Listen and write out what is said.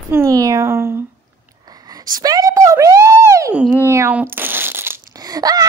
Espere por mim!